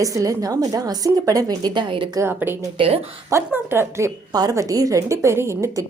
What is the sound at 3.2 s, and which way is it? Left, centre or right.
Speech, right.